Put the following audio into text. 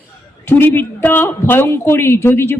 চুরিবিদ্যা ভয়ঙ্করী, যদি যে।